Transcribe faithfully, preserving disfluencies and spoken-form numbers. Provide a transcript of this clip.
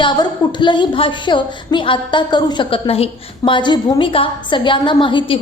यावर कुठलंही भाष्य मी आत्ता करू शकत नाही. माझी भूमिका सगळ्यांना माहिती.